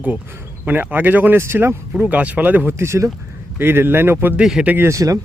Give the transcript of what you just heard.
মানে আগে যখন এসেছিলাম পুরো গাছপালা দিয়ে ভর্তি ছিল, এই রেল লাইনের ওপর দিয়ে হেঁটে গিয়েছিলাম।